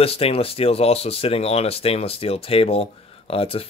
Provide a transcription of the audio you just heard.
This stainless steel is also sitting on a stainless steel table. It's a